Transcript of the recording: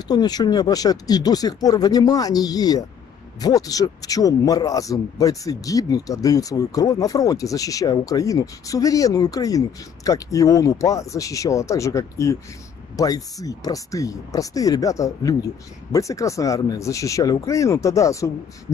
Никто ничего не обращает и до сих пор внимание. Вот же в чем маразм. Бойцы гибнут, отдают свою кровь на фронте, защищая Украину, суверенную Украину, как и ОУН-УПА защищала, так же, как и бойцы, простые, простые ребята, люди. Бойцы Красной Армии защищали Украину, тогда.